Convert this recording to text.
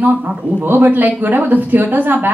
Not over, but like whatever, the theaters are back.